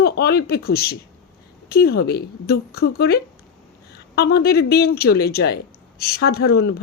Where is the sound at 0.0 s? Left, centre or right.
Left.